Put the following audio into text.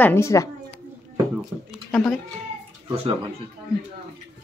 नोंसोरा लांफागोन। दसे लांफानोसै।